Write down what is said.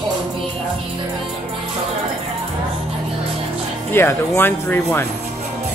Yeah, the 131.